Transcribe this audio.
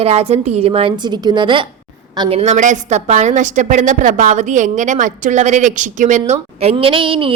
രാജൻ തീരുമാനിച്ചിരിക്കുന്നത്. അങ്ങനെ നമ്മുടെ എസ്തപ്പാന് നഷ്ടപ്പെടുന്ന പ്രഭാവതി എങ്ങനെ മറ്റുള്ളവരെ രക്ഷിക്കുമെന്നും എങ്ങനെ ഈ